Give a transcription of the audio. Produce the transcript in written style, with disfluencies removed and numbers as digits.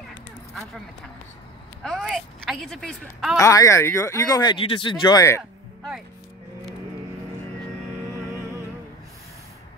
I'm from the couch. Oh wait, I get to Facebook. Oh, I got it. You go ahead. You just enjoy it. All right.